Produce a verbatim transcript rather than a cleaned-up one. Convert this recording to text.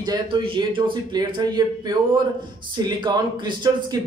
जाए तो ये जो सी प्लेट्स हैं ये pure silicon crystals की।